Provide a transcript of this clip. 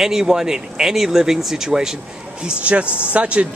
Anyone in any living situation. He's just such a